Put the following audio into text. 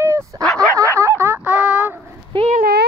Ah, ah, ah, ah, ah, ah. Really?